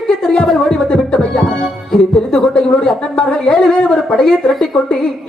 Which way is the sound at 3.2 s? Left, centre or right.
Left.